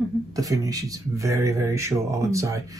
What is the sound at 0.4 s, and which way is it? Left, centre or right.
A man's voice, centre.